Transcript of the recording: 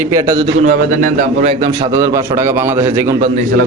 এই পেয়ারটা যদি কোনো ভাবে নেন দাম পড়বে একদম 7500 টাকা, বাংলাদেশের যে কোনো প্রান্তে ইনশাল্লাহ।